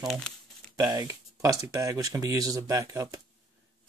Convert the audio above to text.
Bag, plastic bag, which can be used as a backup.